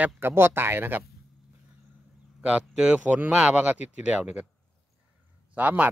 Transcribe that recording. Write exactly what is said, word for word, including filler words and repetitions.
กับบ่ตายนะครับ ก็เจอฝนมาบางอาทิตย์ที่แล้วนี่ก็ สามารถ